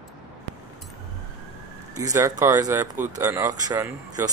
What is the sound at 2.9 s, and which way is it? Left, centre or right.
Speech, right.